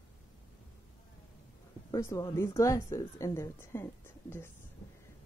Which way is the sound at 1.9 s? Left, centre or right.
Centre.